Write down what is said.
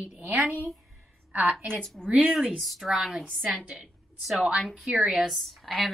Annie, and it's really strongly scented. So I'm curious.